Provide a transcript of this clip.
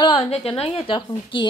Los cov no yog cov khoom kim.